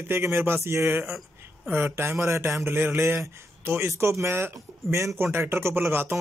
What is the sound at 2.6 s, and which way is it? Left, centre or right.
Speech, right.